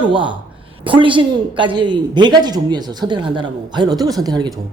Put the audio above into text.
와 폴리싱까지 네 가지 종류에서 선택을 한다면 과연 어떤 걸 선택하는 게 좋을까?